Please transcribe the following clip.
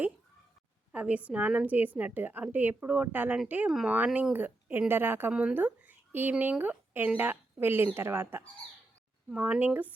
అవి స్నానం చేసినట్టు. అంటే ఎప్పుడు కొట్టాలంటే మార్నింగ్ ఎండ రాకముందు, ఈవినింగ్ ఎండ వెళ్ళిన తర్వాత. మార్నింగ్.